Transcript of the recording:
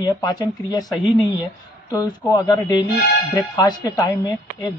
है, पाचन क्रिया सही नहीं है, तो उसको अगर डेली ब्रेकफास्ट के टाइम में एक